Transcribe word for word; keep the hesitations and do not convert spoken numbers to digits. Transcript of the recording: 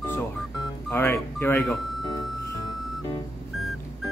So hard. All right, here I go.